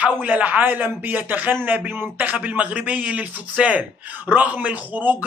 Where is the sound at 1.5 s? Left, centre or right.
Right.